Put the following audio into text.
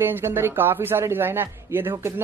Range के अंदर ही काफी सारे डिजाइन है। ये देखो कितने।